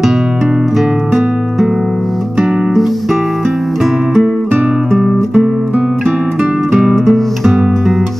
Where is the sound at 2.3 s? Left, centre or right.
Centre.